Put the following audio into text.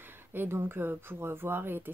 Et donc pour voir et tester.